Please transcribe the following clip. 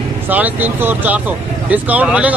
350 और 400। डिस्काउंट मिलेगा?